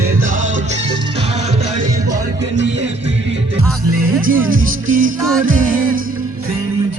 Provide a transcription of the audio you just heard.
যে মিষ্টি করে।